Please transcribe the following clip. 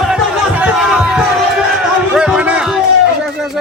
Oi, mane, aso, aso, aso.